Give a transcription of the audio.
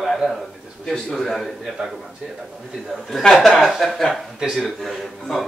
लगाएर अनि त्यसपछि यताको मान्छे यताको मान्छे तिनजना त्यसरी कुरा गर्नु।